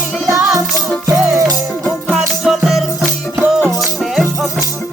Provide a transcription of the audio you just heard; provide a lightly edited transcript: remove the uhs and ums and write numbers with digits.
মুফাজ্জলের জীবনে সব।